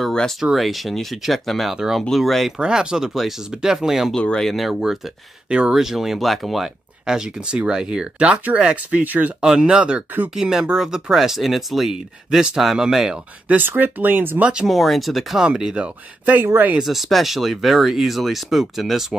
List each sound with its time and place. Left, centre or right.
0.4 s speech: centre
2.5 s speech: centre
4.4 s speech: centre
7.1 s speech: centre; by 9.3 s right
9.4 s speech: centre
13.6 s speech: right
14.4 s speech: centre
14.7 s speech: centre
15.4 s speech: centre
16.8 s speech: centre